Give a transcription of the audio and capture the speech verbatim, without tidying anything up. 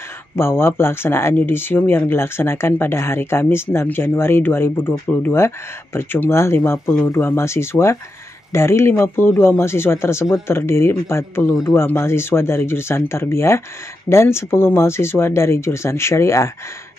Bahwa pelaksanaan yudisium yang dilaksanakan pada hari Kamis enam Januari dua ribu dua puluh dua berjumlah lima puluh dua mahasiswa. Dari lima puluh dua mahasiswa tersebut terdiri empat puluh dua mahasiswa dari jurusan Tarbiyah dan sepuluh mahasiswa dari jurusan Syariah.